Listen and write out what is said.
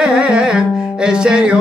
אשר.